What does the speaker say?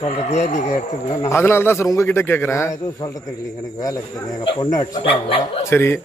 சொல்கிறதையே நீங்கள் எடுத்துக்கணும். நான் அதனால தான் சார் உங்ககிட்ட கேட்குறேன். எதுவும் சொல்கிறதுக்கு இல்லைங்க, எனக்கு வேலை இருக்குதுங்க. எங்கள் பொண்ணு அடிச்சுட்டாங்க. சரி.